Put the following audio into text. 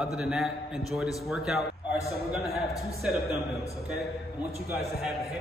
Other than that, enjoy this workout. All right, so we're gonna have two set of dumbbells, okay? I want you guys to have a heavy.